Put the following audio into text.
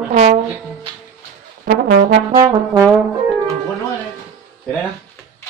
เดี๋ยวได้นะ